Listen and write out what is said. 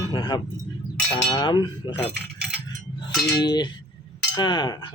นะครับ สามนะครับ สี่ ห้า